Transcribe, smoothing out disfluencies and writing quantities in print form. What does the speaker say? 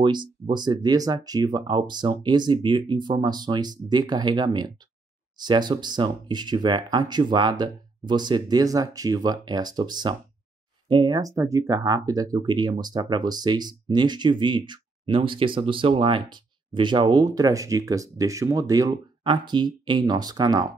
Depois, você desativa a opção Exibir informações de carregamento. Se essa opção estiver ativada, você desativa esta opção. É esta dica rápida que eu queria mostrar para vocês neste vídeo. Não esqueça do seu like. Veja outras dicas deste modelo aqui em nosso canal.